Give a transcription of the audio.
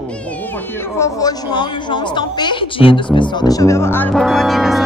E o vovô João e o João estão perdidos, pessoal. Deixa eu ver a vovó Nívia.